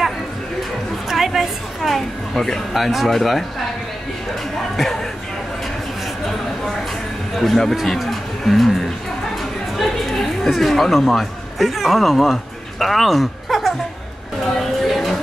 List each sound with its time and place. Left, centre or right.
1.0 s a woman's voice: centre
7.3 s a woman's voice: centre
9.4 s chatter: centre
14.4 s a sound: centre